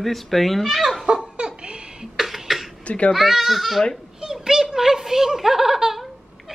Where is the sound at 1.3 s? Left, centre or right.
Right.